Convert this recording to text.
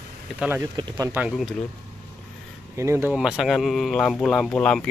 Kita lanjut ke depan panggung dulu. Ini untuk pemasangan lampu-lampu.